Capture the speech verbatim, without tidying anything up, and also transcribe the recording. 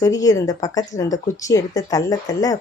சொருகி இருந்த பக்கத்தில் இருந்த குச்சி எடுத்து தள்ள தள்ள.